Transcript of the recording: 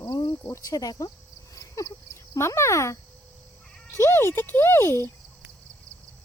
করছে দেখো। মামা, কি এটা কি?